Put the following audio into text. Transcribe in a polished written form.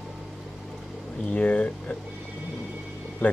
ये।